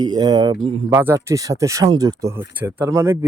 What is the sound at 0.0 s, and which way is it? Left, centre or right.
Speech, centre.